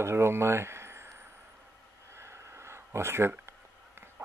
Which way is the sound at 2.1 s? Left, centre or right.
Right.